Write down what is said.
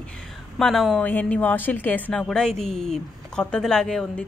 మనం ఎన్ని వాషులకి వేసినా కూడా ఇది కొత్తదిలాగే ఉంది.